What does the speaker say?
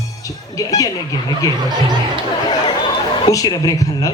गेले गेले गेले गेले. उशिरा ब्रेक हाणला.